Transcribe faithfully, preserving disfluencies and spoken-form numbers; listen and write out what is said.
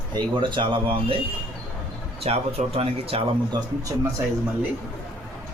అవి కూడా చాలా బాగుంది. చేప చూడటానికి చాలా ముద్దు వస్తుంది, చిన్న సైజు మళ్ళీ.